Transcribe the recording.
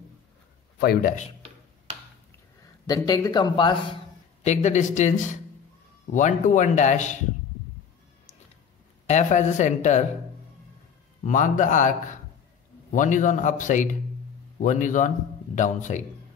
5 dash. Then take the compass, take the distance 1 to 1 dash, F as a center, mark the arc, one is on upside, one is on downside.